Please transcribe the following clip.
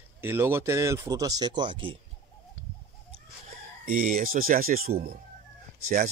Y luego tiene el fruto seco aquí. Y eso se hace zumo. Se hace.